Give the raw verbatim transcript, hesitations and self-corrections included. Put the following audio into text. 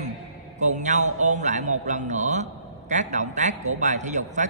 Cùng nhau ôn lại một lần nữa các động tác của bài thể dục phát.